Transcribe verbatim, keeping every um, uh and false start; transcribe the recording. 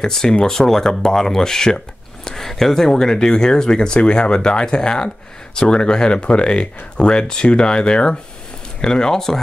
It seems sort of like a bottomless ship. The other thing we're gonna do here is we can see we have a die to add. So we're gonna go ahead and put a red two die there. And then we also